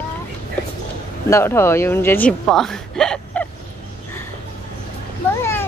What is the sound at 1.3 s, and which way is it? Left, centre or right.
A woman's voice, centre.